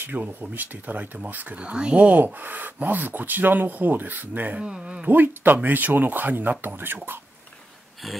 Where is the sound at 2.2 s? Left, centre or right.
Right.